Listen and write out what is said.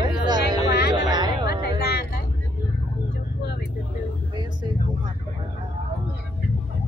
Nhanh quá, mất thời gian đấy. Chỗ cua phải từ từ. VSC không hoạt động.